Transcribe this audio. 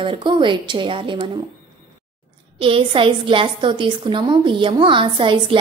వరకు వెయిట్ చేయాలి మనము. ఏ సైజ్ గ్లాస్తో తీసుకున్నామో బియ్యము ఆ సైజ్.